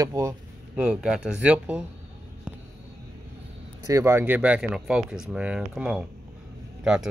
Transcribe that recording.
Zipper. Look, got the zipper. See if I can get back in the focus, man. Come on. Got the